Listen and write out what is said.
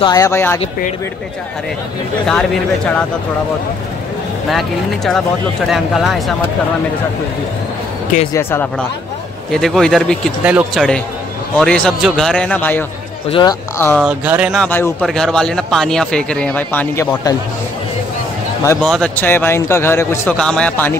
तो आया भाई आगे पेड़ वेड़ पे, अरे कार वीर पे चढ़ा था थोड़ा बहुत। मैं अकेले नहीं चढ़ा, बहुत लोग चढ़े अंकल। हाँ ऐसा मत करना मेरे साथ कुछ भी केस जैसा लफड़ा। ये देखो इधर भी कितने लोग चढ़े। और ये सब जो घर है ना भाई, वो जो घर है ना भाई, ऊपर घर वाले ना पानियाँ फेंक रहे हैं भाई, पानी के बॉटल। भाई बहुत अच्छा है भाई इनका घर है, कुछ तो काम आया पानी।